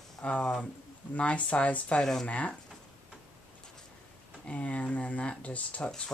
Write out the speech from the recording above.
Nice size photo mat. And then that just tucks